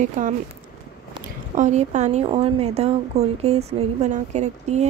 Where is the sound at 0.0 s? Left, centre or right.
Right.